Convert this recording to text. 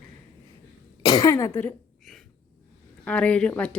അതിനകത്തൊരു 6-7.